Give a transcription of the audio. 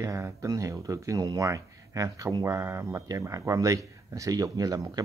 tín hiệu từ cái nguồn ngoài ha, không qua mạch giải mã của ampli, sử dụng như là một cái.